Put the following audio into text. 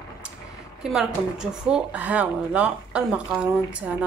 كما راكم تشوفوا ها ولا المقارون تاعنا.